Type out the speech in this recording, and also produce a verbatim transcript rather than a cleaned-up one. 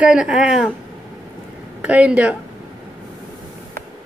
Kinda I am. Kinda.